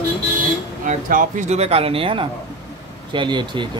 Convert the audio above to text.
अच्छा, office Dubey colony है ना, चलिए ठीक है।